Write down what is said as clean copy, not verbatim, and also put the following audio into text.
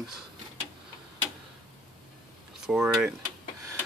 For it.